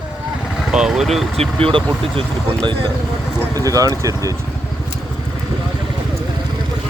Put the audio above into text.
ആ ഒരു ചിപ്പി ഇവിടെ പൊട്ടിച്ച് വെച്ചിട്ടുണ്ട്. ഇല്ല, പൊട്ടിച്ച് കാണിച്ചു തരും ചേച്ചി.